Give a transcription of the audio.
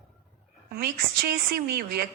Mix చేసి మీ.